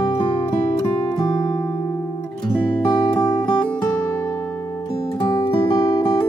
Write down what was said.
(no speech)